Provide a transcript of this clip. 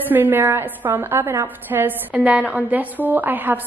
This moon mirror is from Urban Outfitters. And then on this wall, I have